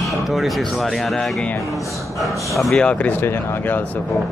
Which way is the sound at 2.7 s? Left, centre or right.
Centre.